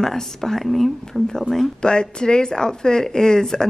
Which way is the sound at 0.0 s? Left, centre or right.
Centre.